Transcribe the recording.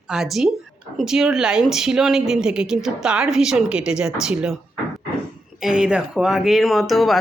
আজই জিওর লাইন ছিল অনেক দিন থেকে, কিন্তু তার ভীষণ কেটে যাচ্ছিল। এই দেখো আগের মতো।